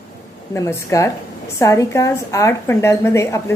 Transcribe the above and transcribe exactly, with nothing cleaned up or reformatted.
नमस्कार, सारिकाज आर्ट फंडामध्ये आपले.